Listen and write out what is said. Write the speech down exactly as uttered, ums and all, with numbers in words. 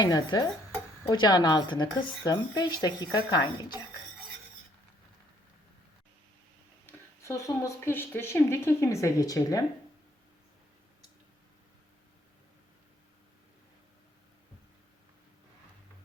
Kaynadı. Ocağın altını kıstım. beş dakika kaynayacak. Sosumuz pişti. Şimdi kekimize geçelim.